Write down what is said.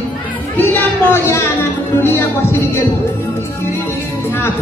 Kila mmoja ananunulia kwa shilingi 20,000 hapa.